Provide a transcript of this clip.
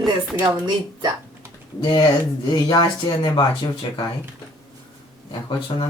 Не сравниться. Я ще не бачив, чекай. Я хочу на.